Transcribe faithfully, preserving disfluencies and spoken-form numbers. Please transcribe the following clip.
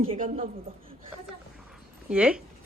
개 같나 보다. 예?